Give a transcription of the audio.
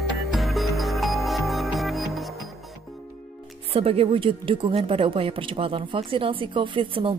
Sebagai wujud dukungan pada upaya percepatan vaksinasi COVID-19,